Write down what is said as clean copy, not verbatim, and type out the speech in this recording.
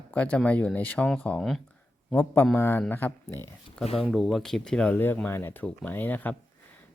ก็จะมาอยู่ในช่องของ งบประมาณนะครับนี่ก็ต้องดูว่าคลิปที่เราเลือกมาเนี่ยถูกไหมนะครับ